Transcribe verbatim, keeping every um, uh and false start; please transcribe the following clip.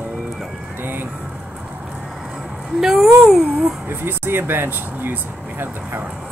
No. Dang. No! If you see a bench, use it. We have the power.